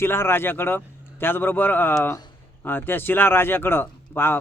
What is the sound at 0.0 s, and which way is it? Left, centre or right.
Speech, left.